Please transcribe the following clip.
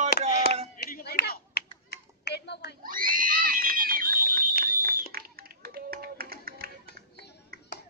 रेडमा point.